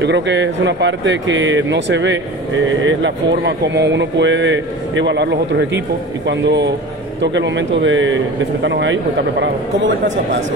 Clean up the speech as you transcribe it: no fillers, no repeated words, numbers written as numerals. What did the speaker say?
Yo creo que es una parte que no se ve, es la forma como uno puede evaluar los otros equipos y cuando toque el momento de enfrentarnos a ellos, pues está preparado. ¿Cómo va el paso a paso?